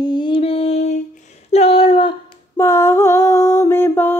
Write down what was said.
में, लोरवा बाहों में।